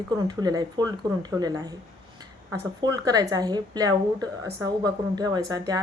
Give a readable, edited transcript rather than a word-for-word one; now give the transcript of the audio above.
करून ठेवलेला आहे, फोल्ड करून ठेवलेला आहे. असं फोल्ड करायचा आहे, प्लायवूड असा उभा करून ठेवायचा. त्या.